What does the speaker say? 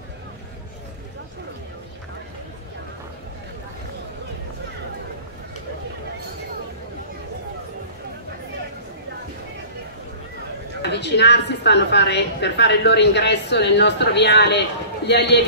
Avvicinarsi, stanno per fare il loro ingresso nel nostro viale gli allievi.